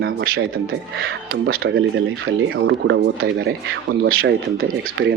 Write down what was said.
ವರ್ಷ ಆಯ್ತಂತೆ. ತುಂಬ ಸ್ಟ್ರಗಲ್ ಇದೆ ಲೈಫಲ್ಲಿ. ಅವರು ಕೂಡ ಓದ್ತಾ ಇದ್ದಾರೆ. ಒಂದು ವರ್ಷ ಆಯ್ತಂತೆ ಎಕ್ಸ್ಪೀರಿಯನ್ಸ್.